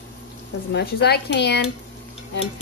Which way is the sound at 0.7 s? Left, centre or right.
Left.